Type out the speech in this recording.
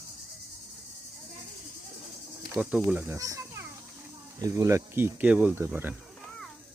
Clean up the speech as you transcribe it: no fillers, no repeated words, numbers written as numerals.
কতগুলা গাছ, এগুলা কি কে বলতে পারেন?